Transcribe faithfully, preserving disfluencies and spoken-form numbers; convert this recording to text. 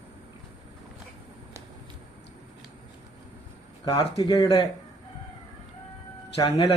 കാർത്തികയുടെ ചങ്ങല.